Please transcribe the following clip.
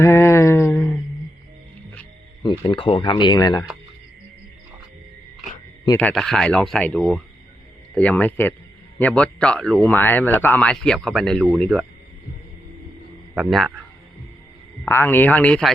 นี่เป็นโครงทำเองเลยนะ นี่ใส่ตะข่ายลองใส่ดู แต่ยังไม่เสร็จ เนี่ยบดเจาะรูไม้แล้วก็เอาไม้เสียบเข้าไปในรูนี้ด้วย แบบเนี้ย ข้างนี้ใส่